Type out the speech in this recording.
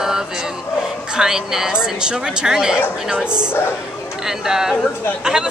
And kindness, and she'll return it. You know, and I have a